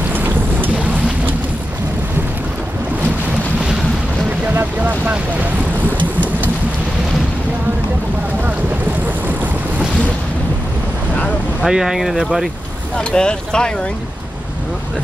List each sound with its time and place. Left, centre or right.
0.1 s boat: right
4.7 s boat: right
11.6 s speech: centre
12.9 s speech: centre